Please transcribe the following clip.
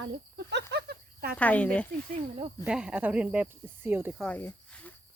ตา ไทยเลย ซิ่งๆเลยลูก แด่อาทเรียนแบบเซียวติคอย